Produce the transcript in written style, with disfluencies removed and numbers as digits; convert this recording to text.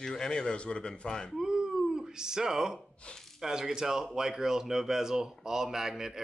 You, any of those would have been fine. Woo! So, as we can tell, white grill, no bezel, all magnet.